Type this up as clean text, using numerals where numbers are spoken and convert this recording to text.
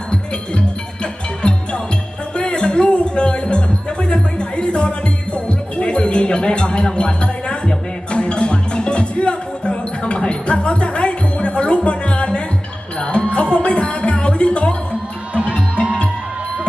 ทั้งแม่ทั้งลูกเลย ยังไม่ได้ไปไหนเลยธรณีสูงทั้งคู่ แม่ดีๆเดี๋ยวแม่เขาให้รางวัล อะไรนะ เดี๋ยวแม่เขาให้รางวัล มึงเชื่อกูเถอะ ทำไม ถ้าเขาจะให้กูเนี่ยเขาลุกมานานแล้ว เหรอ เขาคงไม่ทากาวไว้ที่โต๊ะ